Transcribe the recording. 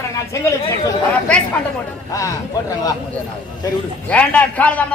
நான் செங்கல் வச்சு கட்ட சொல்லு. பேச மாட்டேன் போட்டு. போட்டுறாங்க வா. சரி விடு. ஏன்டா காலதாமதம்?